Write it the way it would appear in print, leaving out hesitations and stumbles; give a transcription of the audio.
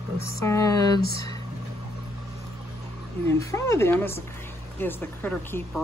Both sides. And in front of them is the Critter Keeper.